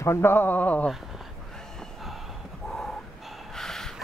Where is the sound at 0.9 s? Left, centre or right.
Centre.